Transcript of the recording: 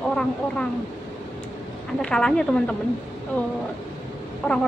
Orang-orang. Ada kalanya teman-teman, orang-orang.